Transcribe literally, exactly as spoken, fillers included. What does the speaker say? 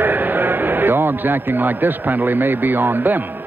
Dogs acting like this penalty may be on them.